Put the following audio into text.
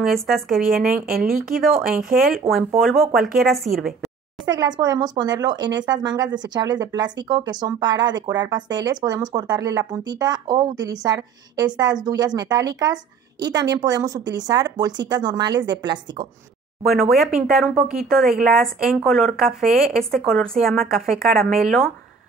Estas que vienen en líquido, en gel o en polvo, cualquiera sirve. Este glass podemos ponerlo en estas mangas desechables de plástico que son para decorar pasteles. Podemos cortarle la puntita o utilizar estas duyas metálicas y también podemos utilizar bolsitas normales de plástico. Bueno, voy a pintar un poquito de glass en color café. Este color se llama café caramelo.